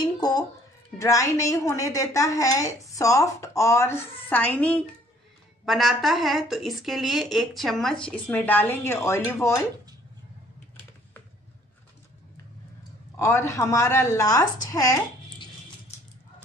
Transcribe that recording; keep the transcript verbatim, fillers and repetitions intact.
को ड्राई नहीं होने देता है, सॉफ्ट और शाइनी बनाता है। तो इसके लिए एक चम्मच इसमें डालेंगे ऑलिव ऑयल। और हमारा लास्ट है।